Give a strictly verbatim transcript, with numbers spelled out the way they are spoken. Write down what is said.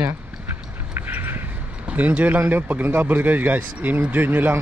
Enjoy lang din pag nag-abroad kayo guys. Enjoy nyo lang.